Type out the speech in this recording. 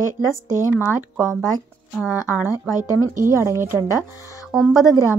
Weightless day matte compact ആണ്. Vitamin E അടങ്ങിയിട്ടുണ്ട്. 9 gram.